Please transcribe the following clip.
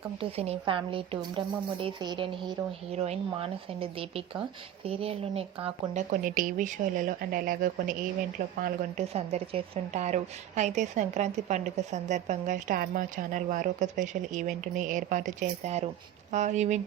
Welcome to Cine Family 2. Brahmamudi serial hero heroine Manas and Deepika సీరియల్లోనే కాకుండా కొన్ని TV షోలలో and అలాగే కొన్ని ఈవెంట్లో పాల్గొంటూ సందడి చేస్తుంటారు. అయితే సంక్రాంతి పండుగ సందర్భంగా స్టార్ మా ఛానల్ వారు ఒక స్పెషల్ ఈవెంట్ని ఏర్పాటు చేశారు. ఆ ఈవెంట్.